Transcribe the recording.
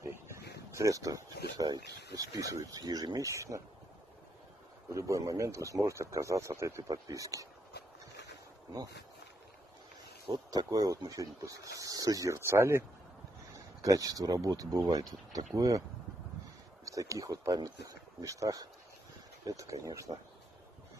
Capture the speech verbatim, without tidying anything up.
Средства списаются, списываются ежемесячно. В любой момент вы сможете отказаться от этой подписки. Ну, вот такое вот мы сегодня созерцали. Качество работы бывает вот такое. В таких вот памятных местах это, конечно,